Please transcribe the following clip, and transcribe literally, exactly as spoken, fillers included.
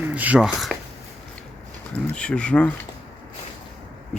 Жах. Короче, жах.